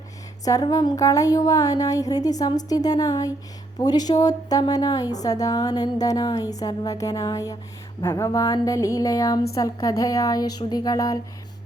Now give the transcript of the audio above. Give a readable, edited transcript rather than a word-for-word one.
സർവം കളയുവാനായി ഹൃദി സംസ്ഥിതനായി പുരുഷോത്തമനായി സദാനന്ദനായി സർവകനായ ഭഗവാന്റെ ലീലയാം സൽക്കഥയായ ശ്രുതികളാൽ.